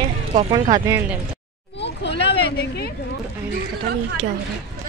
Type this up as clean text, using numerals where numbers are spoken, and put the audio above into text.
Popcorn खाते हैं अंदर। वो खोला हुआ है, देखें। और पता नहीं क्या हो रहा है।